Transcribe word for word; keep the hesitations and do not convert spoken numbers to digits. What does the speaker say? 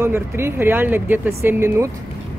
Номер три, реально где-то семь минут.